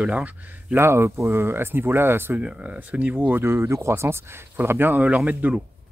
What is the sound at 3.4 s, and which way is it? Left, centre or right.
Speech, right.